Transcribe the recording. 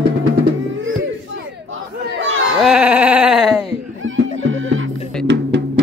Hey!